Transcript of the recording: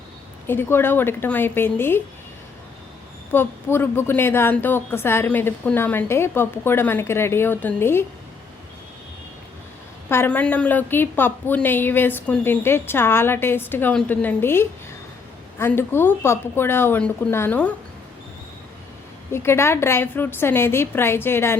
ఇది కూడా ఉడకటం అయిపోయింది. పప్పు రుబ్బుకునే దాంతో ఒక్కసారి మెదుపుకున్నామంటే పప్పు కూడా మనకి రెడీ అవుతుంది. పరమన్నంలోకి పప్పు నెయ్యి వేసుకుని తింటే చాలా టేస్ట్గా ఉంటుందండి. అందుకు పప్పు కూడా వండుకున్నాను. ఇక్కడ డ్రై ఫ్రూట్స్ అనేది ఫ్రై చేయడానికి.